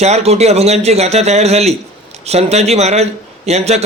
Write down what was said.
4 कोटी अभंगांची गाथा तयार झाली. संताजी महाराज यांचा.